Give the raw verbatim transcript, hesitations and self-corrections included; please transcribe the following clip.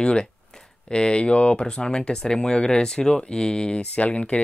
Ayude. Eh, yo personalmente estaré muy agradecido y si alguien quiere.